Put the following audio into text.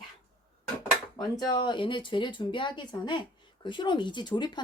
먼저 얘네 재료 준비하기 전에 그 휴롬 이지 조립하는